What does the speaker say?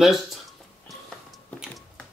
Next.